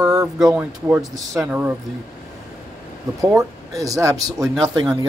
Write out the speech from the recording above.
Curve going towards the center of the port. Is absolutely nothing on the